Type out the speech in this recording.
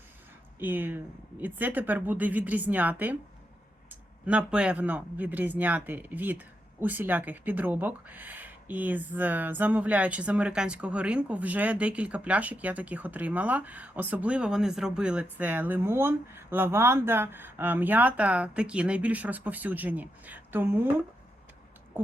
І це тепер буде відрізняти, напевно, відрізняти від усіляких підробок. І замовляючи з американського ринку, вже декілька пляшок я таких отримала. Особливо вони зробили це лимон, лаванда, м'ята, такі найбільш розповсюджені. Тому.